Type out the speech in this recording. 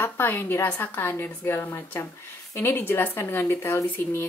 Apa yang dirasakan dan segala macam. Ini dijelaskan dengan detail di sini.